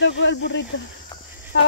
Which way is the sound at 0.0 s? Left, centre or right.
Left.